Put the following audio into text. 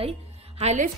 Highlights.